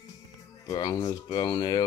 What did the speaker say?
Brown as brown ale.